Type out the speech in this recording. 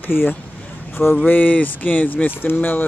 Here for Redskins, Mr. Miller.